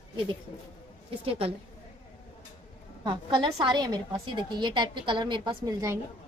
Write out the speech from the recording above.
ये देखिए इसके कलर, हाँ कलर सारे हैं मेरे पास। ये देखिए ये टाइप के कलर मेरे पास मिल जाएंगे।